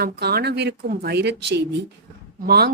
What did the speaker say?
நாம் காணவிருக்கும் வைரச் செய்தி.